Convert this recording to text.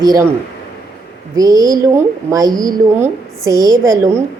மந்திரம். வேலும் மயிலும் சேவலும்.